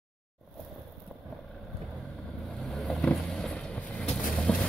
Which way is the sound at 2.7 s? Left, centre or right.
Centre.